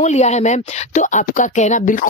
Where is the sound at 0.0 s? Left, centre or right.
Left.